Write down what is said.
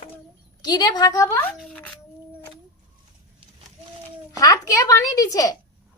কি রে ভাত খাবো? হাত কে বানিয়ে দিছে?